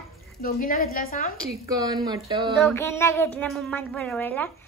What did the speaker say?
दोघींना घेतला सांग. Chicken, mutton. दोघींना घेतलं मम्मा बनवायला.